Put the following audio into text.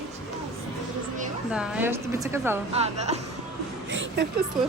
Зрозуміла? Да, я ж тобі це казала. А, да. Я прослухала.